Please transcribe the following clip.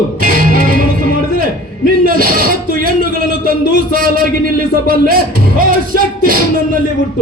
ನಾನು ಮನಸ್ಸು ಮಾಡಿದರೆ ನಿನ್ನಂತ 10 ಹೆಣ್ಣುಗಳನ್ನು ತಂದು ಸಾಲಾಗಿ ನಿಲ್ಲಿಸಬಲ್ಲೆ. ಆ ಶಕ್ತಿಯು ನನ್ನಲ್ಲಿ ಉಂಟು.